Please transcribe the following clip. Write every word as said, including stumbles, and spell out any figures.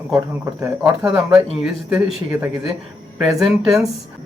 গঠন করতে হয়। অর্থাৎ আমরা ইংরেজিতে শিখে থাকি যে প্রেজেন্ট টেন্স।